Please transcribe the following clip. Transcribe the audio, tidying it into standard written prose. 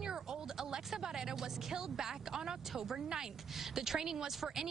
Year-old Alexa Barrera was killed back on October 9th. The training was for any